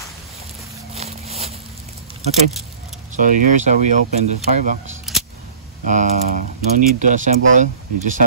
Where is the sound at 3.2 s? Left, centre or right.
Right.